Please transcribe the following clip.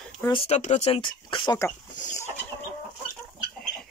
Na 100% kwoka.